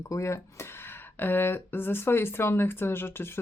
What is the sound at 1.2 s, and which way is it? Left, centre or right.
Speech, left.